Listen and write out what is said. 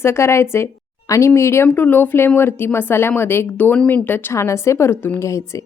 करायचे आणि medium to low फ्लेमवरती मसाल्यामध्ये 1-2 मिनटं छान असे परतून घ्यायचे.